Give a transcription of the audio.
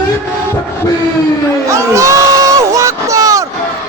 আল্লাহু আকবার।